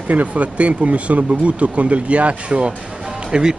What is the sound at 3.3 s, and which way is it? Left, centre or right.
Speech, right.